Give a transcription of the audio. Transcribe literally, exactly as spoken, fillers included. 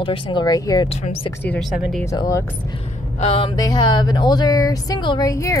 Older single right here. It's from sixties or seventies, it looks. Um, they have an older single right here.